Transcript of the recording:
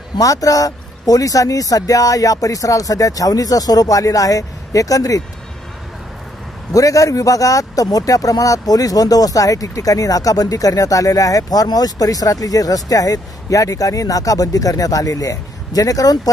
मात्र पोलिसांनी सध्या या परिसराला सध्या छावणीचं स्वरूप आलेलं आहे. एकंदरीत गुरेघर विभागात मोठ्या प्रमाणात पोलीस बंदोबस्त आहे. ठिकठिकाणी नाकाबंदी करण्यात आलेली आहे. फार्म हाऊस परिसरातले जे रस्ते आहेत या ठिकाणी नाकाबंदी करण्यात आलेली आहे, जेणेकरून.